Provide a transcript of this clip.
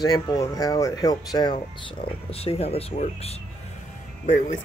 Example of how it helps out. So let's see how this works. Bear with